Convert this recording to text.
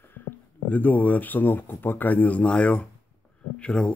Ледовую обстановку пока не знаю. Вчера был.